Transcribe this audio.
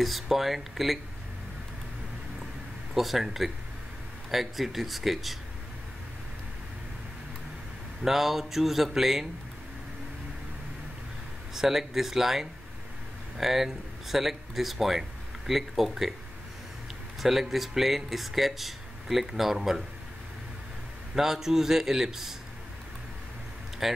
This point, click concentric, exit sketch. Now choose a plane, select this line and select this point, click OK. Select this plane, sketch, click normal. Now choose a ellipse and